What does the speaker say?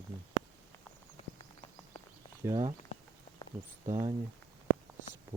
Я у стані.